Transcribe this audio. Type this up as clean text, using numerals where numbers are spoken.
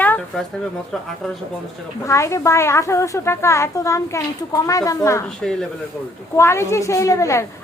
এটার প্রাইস থাকবে মাত্র 1850 টাকা। ভাই রে ভাই, 1800 টাকা, এত দাম কেন? একটু কমায় দেন না। কোয়ালিটি সেই লেভেলের কোয়ালিটি। কোয়ালিটি সেই লেভেলের।